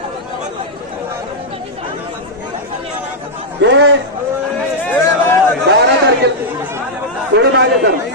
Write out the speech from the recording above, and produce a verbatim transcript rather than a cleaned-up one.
हे बारा तारखेला थोडं मागे सर.